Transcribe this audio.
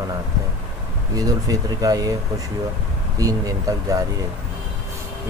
मनाते हैं। ईद उल फ़ित्र का ये खुशियाँ 3 दिन तक जारी रहती है।